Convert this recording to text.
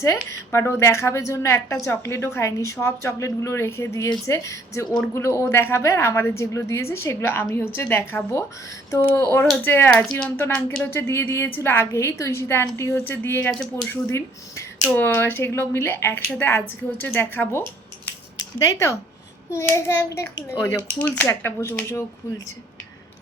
But ও দেখাবে জন্য একটা চকলেটও খায়নি, সব চকলেটগুলো রেখে দিয়েছে যে ওরগুলো ও দেখাবে আর আমাদের যেগুলো দিয়েছে সেগুলো আমি হচ্ছে দেখাবো। তো ওর হচ্ছে চিরন্তন আঙ্কেল হচ্ছে দিয়ে দিয়েছিল আগেই, তো ঈশিতা আন্টি হচ্ছে দিয়ে গেছে পরশু দিন, তো সেগুলো মিলে একসাথে আজকে হচ্ছে দেখাবো, তাই তো? ও যে খুলছে একটা, বসে বসে ও খুলছে।